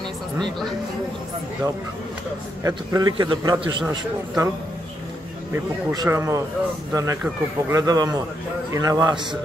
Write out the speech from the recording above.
Nisam stigla. Dobro. Eto prilike da pratiš naš portal. Mi pokušavamo da nekako pogledavamo i na vas.